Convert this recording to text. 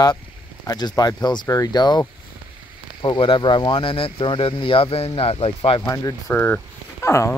Up. I just buy Pillsbury dough, put whatever I want in it, throw it in the oven at like 500 for, I don't know,